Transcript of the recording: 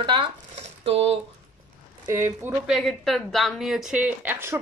তো পুরো প্যাকেটটার দাম নিয়েছে 100।